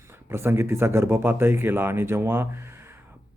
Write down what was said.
प्रसंगी तिचा गर्भपातही केला. आणि जेव्हा